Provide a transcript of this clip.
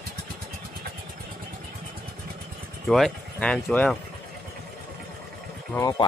Chuối, ai ăn chuối không? Không có quả.